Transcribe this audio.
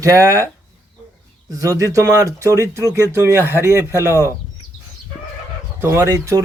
এটা যদি তোমার চরিত্রকে তুমি হারিয়ে ফেলো, তোমার এই।